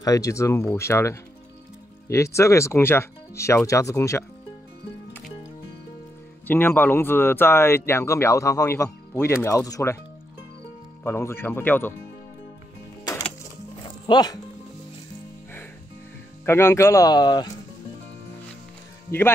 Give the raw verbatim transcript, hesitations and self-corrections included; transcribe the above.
还有几只母虾呢。咦，这个也是公虾，小夹子公虾。今天把笼子在两个苗塘放一放，补一点苗子出来，把笼子全部吊走。好，刚刚割了一个半。